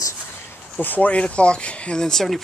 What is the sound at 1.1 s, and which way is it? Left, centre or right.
Speech, left.